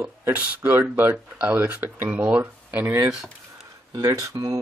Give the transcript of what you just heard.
It's good, but I was expecting more. Anyways, let's move.